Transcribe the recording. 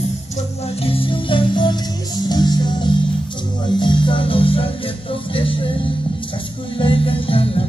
Kax kuylay kan xan.